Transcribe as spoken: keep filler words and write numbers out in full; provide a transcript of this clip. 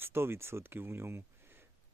сто відсотків у ньому.